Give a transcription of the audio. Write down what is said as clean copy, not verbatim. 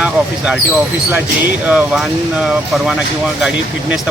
RTO ऑफिसला जेही वाहन परवाना किंवा गाडी फिटनेस.